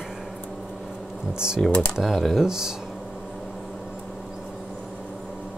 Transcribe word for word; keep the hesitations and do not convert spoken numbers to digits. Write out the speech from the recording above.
Let's see what that is.